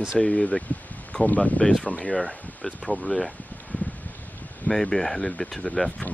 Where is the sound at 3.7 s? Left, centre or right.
Left.